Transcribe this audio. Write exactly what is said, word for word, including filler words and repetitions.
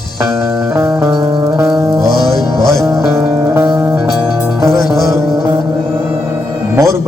ભાઈ ભાઈ, ખરેખર મોર.